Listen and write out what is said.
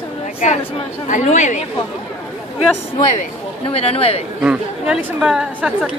Acá. Al 9. 9, número 9. Vi har liksom bara satsat.